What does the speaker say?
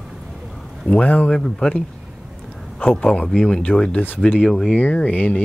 Well, everybody, hope all of you enjoyed this video here, and